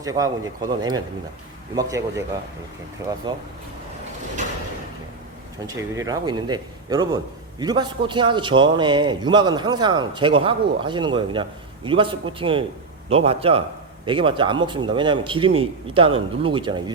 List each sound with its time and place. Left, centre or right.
0.0 s a man's voice: centre
5.6 s a man's voice: centre